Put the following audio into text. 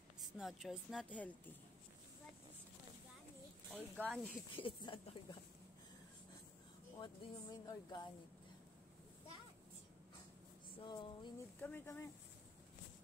It's natural. It's not healthy. But it's organic. Organic. It's not organic. What do you mean organic? That. So, we need, come here, come here.